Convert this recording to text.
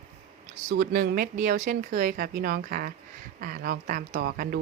สูตร1เม็ดเดียวเช่นเคยค่ะพี่น้องค่ะ ลองตามต่อกันดู